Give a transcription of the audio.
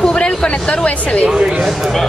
Cubre el conector USB.